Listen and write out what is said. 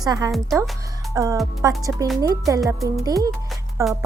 సహాయంతో పచ్చపిండి, తెల్లపిండి.